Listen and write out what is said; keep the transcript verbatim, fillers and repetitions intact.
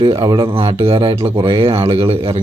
അവിടെ നാട്ടുകാരായിട്ടുള്ള കുറേ ആളുകൾ ഇറങ്ങി.